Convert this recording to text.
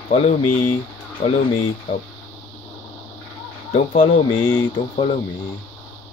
Follow me. Follow me. Oh. Don't follow me. Don't follow me.